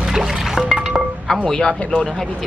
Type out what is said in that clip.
เอาหมูยอเผ็ดโลนึงให้พี่จิ